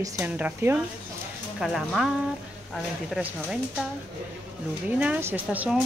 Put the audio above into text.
En ración, calamar a 23,90, lubinas, estas son